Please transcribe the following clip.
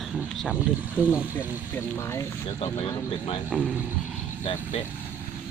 3 เดือนครึ่ง เปลี่ยนไม้ เดี๋ยวต่อไปก็ต้องเปลี่ยนไม้ อืม แตกเป๊ะ